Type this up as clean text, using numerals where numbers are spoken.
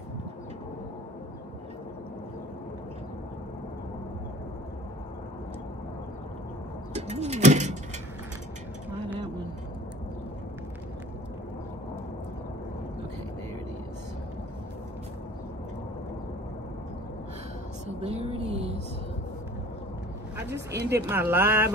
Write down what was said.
Ooh, why that one? Okay, there it is. So there it is. I just ended my live.